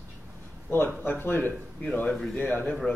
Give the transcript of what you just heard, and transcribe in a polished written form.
Well, I played it, you know, every day. I never.